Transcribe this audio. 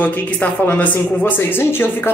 Aqui que está falando assim com vocês. Gente, eu fico